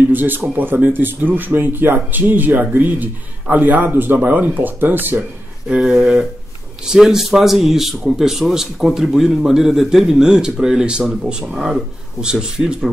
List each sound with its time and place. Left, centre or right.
0.1 s speech: right
5.8 s a sound: centre
6.9 s speech: centre